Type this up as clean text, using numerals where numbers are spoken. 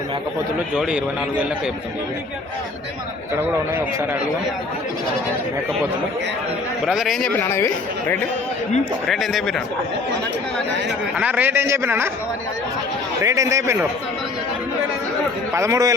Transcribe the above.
మేకపోతులు జోడి 24,000 లెక్క చెప్తుంది ఇవి. ఇక్కడ కూడా ఉన్నాయి, ఒకసారి అడుగుదాం మేకపోతులు. బ్రదర్, ఏం చెప్పినా ఇవి రేటు? రేట్ ఎంత చెప్పినా అన్న? రేట్ ఏం చెప్పినా? రేట్ ఎంత చెప్పినారు? 13,000.